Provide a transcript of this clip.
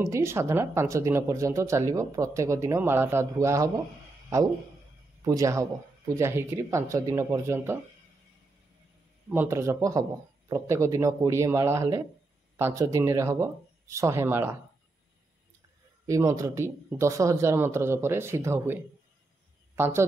ଏମିତି ସାଧନା 5 ଦିନ ପର୍ଯ୍ୟନ୍ତ ଚାଲିବ। ପ୍ରତ୍ୟେକ ଦିନ ମାଳାଟା ଧୁଆ ହେବ ଆଉ ପୂଜା ହେବ। ପୂଜା ହେଇକରି 5 ଦିନ ପର୍ଯ୍ୟନ୍ତ ମନ୍ତ୍ର ଜପ ହେବ। ପ୍ରତ୍ୟେକ ଦିନ 20 ମାଳା ହେଲେ 5 ଦିନରେ ହେବ 100 ମାଳା। ଏଇ ମନ୍ତ୍ରଟି 10,000 ମନ୍ତ୍ର ଜପରେ ସିଦ୍ଧ ହୁଏ। 5।